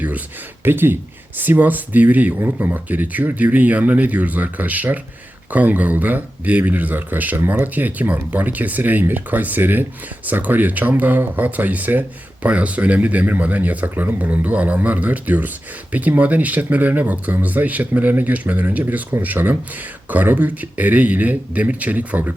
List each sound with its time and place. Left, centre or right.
0.6 s speech: right